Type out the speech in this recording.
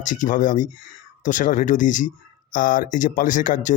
কীভাবে আমি, তো সেটার ভিডিও দিয়েছি। আর এই যে পালিশের কাজ।